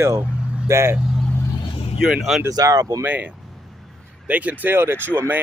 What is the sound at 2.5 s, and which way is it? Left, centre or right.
Speech, right.